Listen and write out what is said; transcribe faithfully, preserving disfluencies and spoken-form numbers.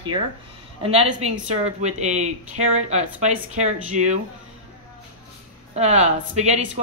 Here, and that is being served with a carrot, uh, spiced carrot jus, uh, spaghetti squash.